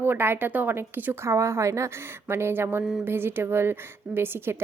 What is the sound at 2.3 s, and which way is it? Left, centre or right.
A woman's voice, right.